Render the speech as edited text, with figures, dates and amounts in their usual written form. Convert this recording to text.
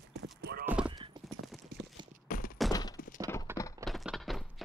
We're on.